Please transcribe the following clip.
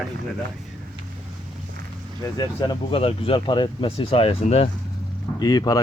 Ne demek. Ve Zepse'nin bu kadar güzel para etmesi sayesinde iyi para.